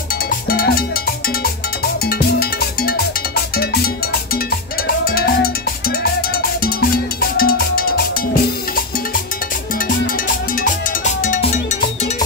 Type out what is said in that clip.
(no speech)